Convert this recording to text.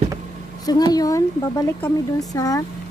So ngayon, babalik kami dun sa